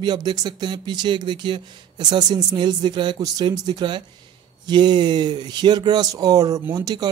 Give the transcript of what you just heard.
भी आप देख सकते हैं। पीछे एक देखिए असैसिन स्नेल्स दिख रहा है, कुछ श्रिम्प्स दिख रहा है। ये हेयर ग्रास और मोंटी।